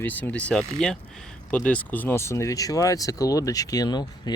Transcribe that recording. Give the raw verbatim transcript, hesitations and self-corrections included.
вісімдесят є. По диску зносу не відчувається, колодочки, ну,